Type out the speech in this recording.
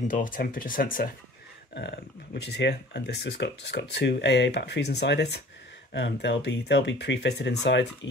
Indoor temperature sensor, which is here, and this has just got two AA batteries inside it. They'll be pre-fitted inside.